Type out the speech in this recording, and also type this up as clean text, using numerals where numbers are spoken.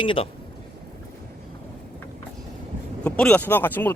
땡기다. 그 뿌리가 소나무 같이 물어.